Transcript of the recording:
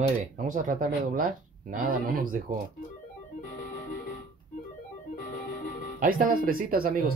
Vamos a tratar de doblar. Nada, no nos dejó. Ahí están las fresitas, amigos.